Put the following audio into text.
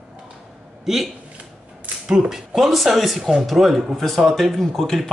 E plup. Quando saiu esse controle, o pessoal até brincou que ele